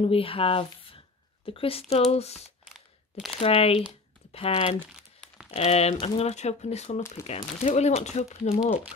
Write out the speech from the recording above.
We have the crystals, the tray, the pen. I'm going to have to open this one up again. I don't really want to open them up.